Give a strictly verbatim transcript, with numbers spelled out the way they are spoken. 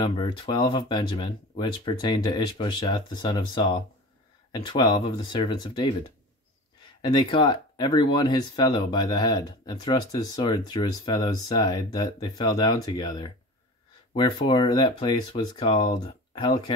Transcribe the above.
Number twelve of Benjamin, which pertained to Ishbosheth the son of Saul, and twelve of the servants of David. And they caught every one his fellow by the head, and thrust his sword through his fellow's side, that they fell down together. Wherefore that place was called Helkath.